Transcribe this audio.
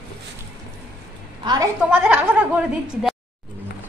আরে তোমাদের আলাদা করে দিচ্ছি।